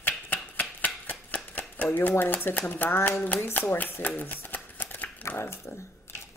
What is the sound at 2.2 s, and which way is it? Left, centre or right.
Speech, left.